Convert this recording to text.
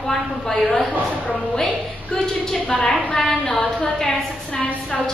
1866 គឺជនជាតិបារាំងបានធ្វើការសិក្សាស្រាវ។